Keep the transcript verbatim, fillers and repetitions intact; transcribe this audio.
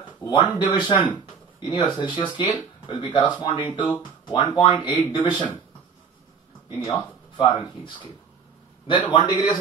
One division in your Celsius scale will be corresponding to one point eight division in your Fahrenheit scale. Then one degree.